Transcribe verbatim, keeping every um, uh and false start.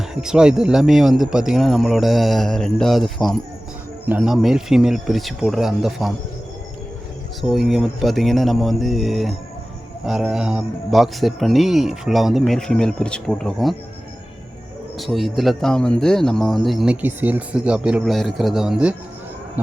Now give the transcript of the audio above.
ஆக்சுவலாக இது எல்லாமே வந்து பார்த்திங்கன்னா நம்மளோட ரெண்டாவது ஃபார்ம். என்னென்னா மேல் ஃபீமேல் பிரித்து போடுற அந்த ஃபார்ம். ஸோ இங்கே வந்து பார்த்திங்கன்னா நம்ம வந்து பாக்ஸ் செட் பண்ணி ஃபுல்லாக வந்து மேல் ஃபீமேல் பிரித்து போட்டிருக்கோம். ஸோ இதில் தான் வந்து நம்ம வந்து இன்றைக்கி சேல்ஸுக்கு அவைலபிளாக இருக்கிறத வந்து.